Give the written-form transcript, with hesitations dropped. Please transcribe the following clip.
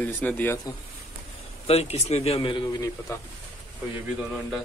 जिसने दिया था, पता नहीं किसने दिया, मेरे को भी नहीं पता। तो ये भी दोनों अंडा।